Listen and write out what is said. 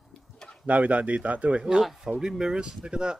No, we don't need that, do we? No. Oh, folding mirrors, look at that.